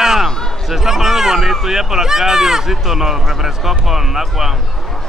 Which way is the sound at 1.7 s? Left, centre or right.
Centre.